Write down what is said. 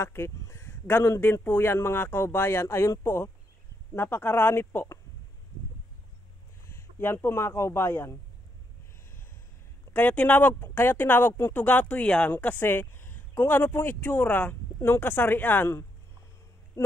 Ganun din po yan mga kaubayan. Ayun po, napakarami po. Yan po mga kaubayan. Kaya tinawag pong tugato yan kasi kung ano pong itsura nung kasarian.